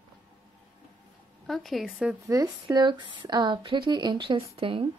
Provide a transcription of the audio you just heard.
Okay, so this looks pretty interesting.